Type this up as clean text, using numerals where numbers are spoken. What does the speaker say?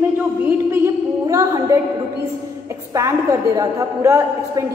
में जो वीट पे ये पूरा 100 रुपीज़ एक्सपैंड कर दे रहा था, पूरा।